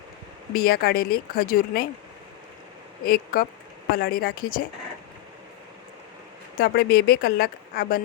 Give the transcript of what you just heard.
બિયા કાઢેલી ખજૂરને 1 cup પલાળી રાખી છે. તો આપણે 2-2 કલાક આ બંને.